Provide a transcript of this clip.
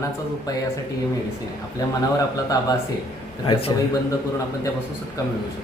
मनाचाच उपाय यासाठी हे मेडिसिन आहे. आपल्या मनावर आपला ताबा असेल तर त्या सवयी बंद करून आपण त्यापासून सुटका मिळवू शकतो.